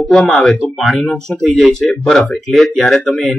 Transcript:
મૂકવામાં આવે તો પાણીનો શું થઈ જાય છે? બરફ. એટલે ત્યારે તમે